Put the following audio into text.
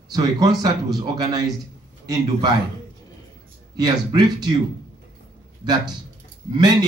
So a concert was organized in Dubai. He has briefed you that many.